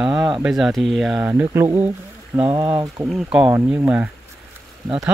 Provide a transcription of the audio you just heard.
Đó, bây giờ thì nước lũ nó cũng còn nhưng mà nó thấp.